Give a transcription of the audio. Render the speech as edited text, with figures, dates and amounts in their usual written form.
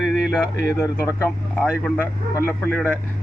രീതിയിൽ ഇതൊരു തുടക്കം ആയിക്കൊണ്ട് കൊല്ലപ്പള്ളിയുടെ